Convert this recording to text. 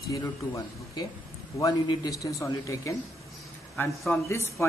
0 to 1. Okay, 1 unit distance only taken, and from this point.